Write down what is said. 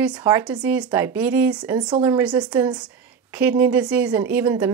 Heart disease, diabetes, insulin resistance, kidney disease, and even dementia.